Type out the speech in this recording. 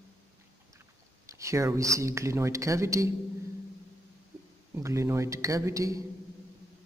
Here we see glenoid cavity, glenoid cavity.